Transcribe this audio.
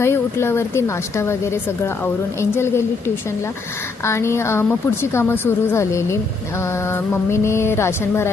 सकाळी उठल्यावरती नाश्ता वगैरे सगळं आवरून एंजल गेली ट्युशनला आणि मग पुढची कामं सुरू झालेली. मम्मीने राशन भरायला.